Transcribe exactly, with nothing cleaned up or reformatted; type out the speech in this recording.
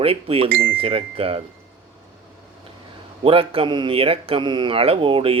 உழைப்பு எதுவும் சிறக்காது. உறக்கமும் இரக்கமும் அளவோடு.